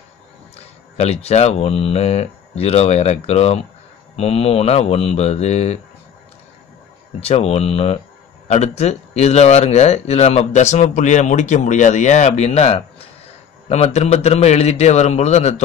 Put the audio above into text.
கழிச்சா 1, 0வை இறக்குறோம். மும்மூணா 9, மிச்சம் 1. அடுத்து இதில் பாருங்க, இதில் நம்ம தசம புள்ளியை முடிக்க முடியாது. ஏன் அப்படின்னா நம்ம திரும்ப திரும்ப எழுதிட்டே வரும்பொழுது அந்த